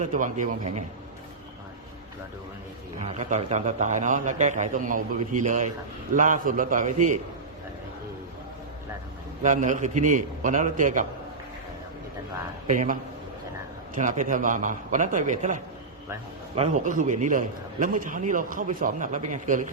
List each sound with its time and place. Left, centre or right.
0.0 s a man's voice: right
3.0 s a man's voice: right
9.4 s a man's voice: right
12.6 s a man's voice: right